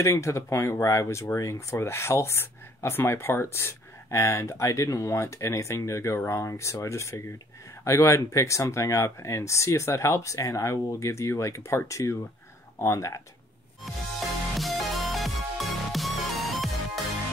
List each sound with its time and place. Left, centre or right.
0.0 s speech: left
14.6 s music: centre